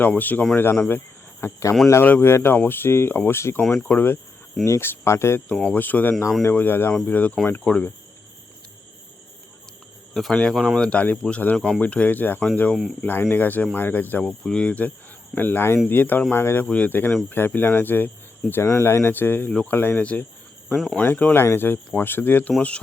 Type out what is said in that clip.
অবশ্যই কমেন্টে জানাবে। আর কেমন লাগলো ভিডিওটা অবশ্যই অবশ্যই কমেন্ট করবে। নেক্সট পার্টে তো অবশ্যই ওদের নাম নেবো, যা যা আমার ভিডিওতে কমেন্ট করবে। তো ফাইনালি এখন আমাদের ডালি পুরো সাজানো কমপ্লিট হয়ে গেছে। এখন যাবো লাইনে গেছে, মায়ের কাছে যাবো পুজো দিতে। মানে লাইন দিয়ে তারপর মায়ের কাছে পুজো দিতে। এখানে ভিআইপি লাইন আছে, জেনারেল লাইন আছে, লোকাল লাইন আছে, মানে অনেক রকম লাইন আছে। পয়সা দিয়ে তোমার।